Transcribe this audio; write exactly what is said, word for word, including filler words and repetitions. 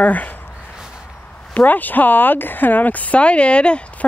Brush hog, and I'm excited for